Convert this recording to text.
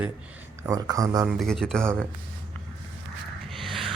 আবার খাওয়া দাওয়ার দিকে যেতে হবে।